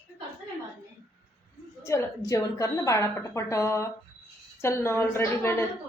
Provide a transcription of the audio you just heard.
चल, जेवण कर ना बाळा पटपट. चल ना, ऑलरेडी मैंने.